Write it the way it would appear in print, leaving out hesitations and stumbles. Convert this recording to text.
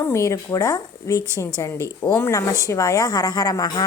మీరు కూడా వీక్షించండి. ఓం నమ శివాయ, హరహర మహా.